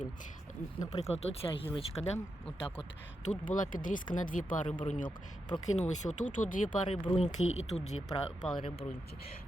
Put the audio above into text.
Наприклад, оця гілочка, да? Отак от. Тут була підрізка на дві пари бруньок. Прокинулись отут от дві пари бруньки і тут дві пари бруньки.